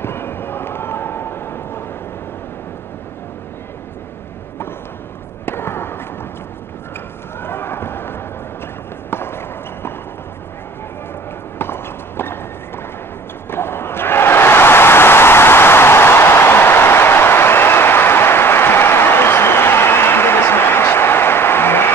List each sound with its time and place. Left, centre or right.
0.0 s a sound: left
5.4 s fireworks: left
7.3 s run: left
9.1 s clip-clop: left
11.5 s clip-clop: left
13.5 s a sound: left